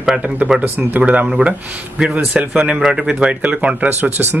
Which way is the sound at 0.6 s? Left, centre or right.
Right.